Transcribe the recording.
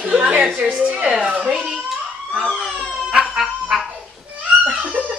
Characters too. Brady.